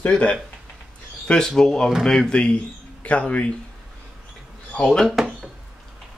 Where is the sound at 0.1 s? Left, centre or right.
Centre.